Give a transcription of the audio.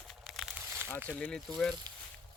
આ છે લીલી તુવેર.